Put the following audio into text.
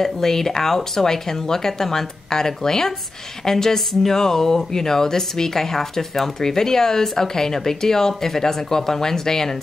Laid out so I can look at the month at a glance and just know, you know, this week I have to film 3 videos. Okay, no big deal. If it doesn't go up on Wednesday and